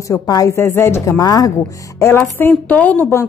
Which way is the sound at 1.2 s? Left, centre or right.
Left.